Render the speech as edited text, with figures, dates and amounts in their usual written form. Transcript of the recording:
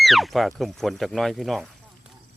ครึ้มฟ้าครึ้มฝนจักหน้อยพี่น้อง